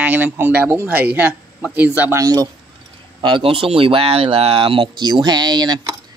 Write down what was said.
Anh em, Honda 4 thì ha, made in Japan luôn. Rồi con số 13 này là 1,2 triệu anh em.